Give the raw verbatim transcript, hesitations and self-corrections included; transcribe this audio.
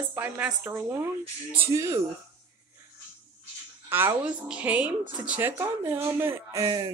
Spymaster Long two. I was came to check on them and.